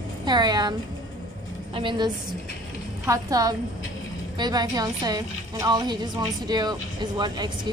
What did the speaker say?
Here I am. I'm in this hot tub with my fiance, and all he just wants to do is watch XQC.